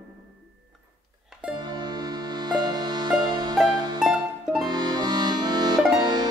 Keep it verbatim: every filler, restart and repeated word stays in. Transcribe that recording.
(no speech)